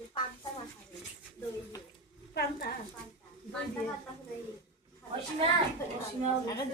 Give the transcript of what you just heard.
পান্তা মাখাবে দই দিয়ে। পান্তা। পান্তা পান্তা।